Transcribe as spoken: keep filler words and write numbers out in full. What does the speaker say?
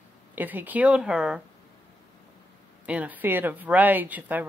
If he killed her in a fit of rage, if they were